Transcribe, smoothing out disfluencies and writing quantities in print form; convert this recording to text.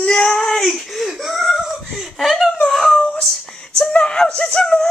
Snake! And a mouse! It's a mouse! It's a mouse!